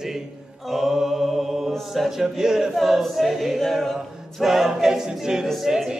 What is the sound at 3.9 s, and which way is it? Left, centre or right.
Music, centre.